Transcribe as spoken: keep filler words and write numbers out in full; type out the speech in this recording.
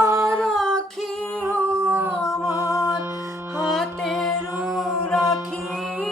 রাখিও আমার হাতের রাখি।